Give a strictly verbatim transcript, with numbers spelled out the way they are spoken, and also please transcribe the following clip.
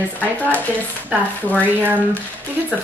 I got this Bathorium, I think it's a